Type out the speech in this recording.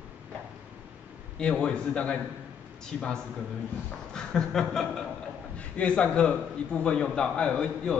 因为我也是大概七八十个而已，因为上课一部分用到，又。